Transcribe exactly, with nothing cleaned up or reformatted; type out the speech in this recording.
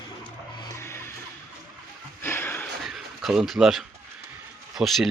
Kalıntılar, fosil.